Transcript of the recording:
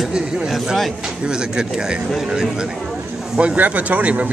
That's right. He was a good guy. He was really funny. Well, and Grandpa Tony, remember?